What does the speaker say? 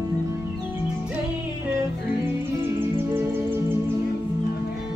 Today and every day.